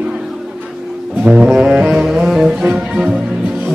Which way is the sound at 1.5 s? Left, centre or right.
Centre.